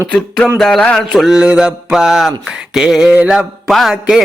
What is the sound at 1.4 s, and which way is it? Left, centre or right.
Mantra, centre.